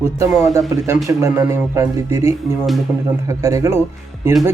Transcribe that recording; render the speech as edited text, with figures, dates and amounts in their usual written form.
ಉತ್ತಮವಾದ ಫಲಿತಾಂಶಗಳನ್ನು ನೀವು ಕಾಣಲಿದ್ದೀರಿ. ನೀವು ಅಂದುಕೊಂಡಿರುವಂತಹ ಕಾರ್ಯಗಳು.